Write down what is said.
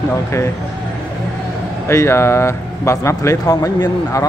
OK អីអឺបាទសម្រាប់ទន្លេថងមិញមានអារម្មណ៍។